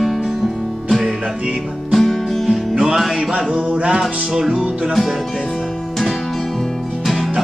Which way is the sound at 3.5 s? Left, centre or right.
Right.